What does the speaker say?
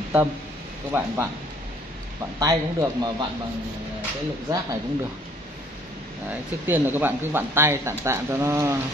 Tâm các bạn vặn tay cũng được mà vặn bằng cái lục giác này cũng được. Đấy, trước tiên là các bạn cứ vặn tay tạm tạm cho nó.